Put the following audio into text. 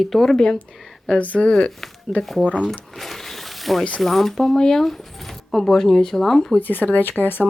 Торбі з декором. Ось лампа моя. Обожнюю цю лампу. Ці сердечка я сама.